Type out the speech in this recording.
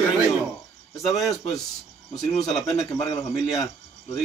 Esta vez, pues, nos unimos a la pena que embarga la familia.